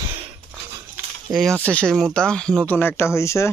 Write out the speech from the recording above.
এই হচ্ছে সেই মুতা, নতুন একটা হয়েছে।